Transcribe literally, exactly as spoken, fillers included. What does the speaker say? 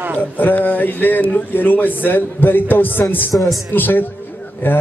راه الا ينو مازال بالي توسان ست نشيط.